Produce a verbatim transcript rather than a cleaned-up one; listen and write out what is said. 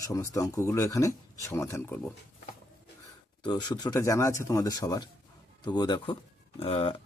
সমস্ত অঙ্কগুলো এখানে সমাধান করব। তো সূত্রটা জানা আছে তোমাদের সবার, তবুও দেখো। আহ,